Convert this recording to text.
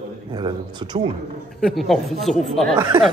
Ja, da zu tun. Auf dem Sofa.